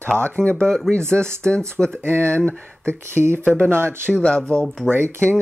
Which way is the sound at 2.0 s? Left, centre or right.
Right.